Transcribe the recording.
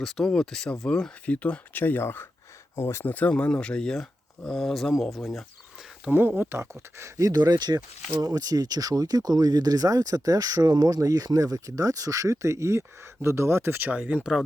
Використовуватися в фіточаях. Ось на це в мене вже є замовлення. Тому отак от. І, до речі, оці чешуйки, коли відрізаються, теж можна їх не викидати, сушити і додавати в чай. Він, правда,